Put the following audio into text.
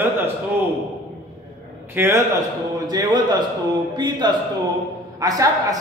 असतो, खेळत असतो, जेवत असतो, पित असतो. अशा.